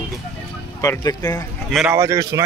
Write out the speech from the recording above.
पर देखते हैं मेरा आवाज़ अगर सुना।